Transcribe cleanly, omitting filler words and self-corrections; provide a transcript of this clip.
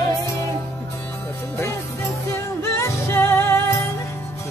That's okay. It's illusion.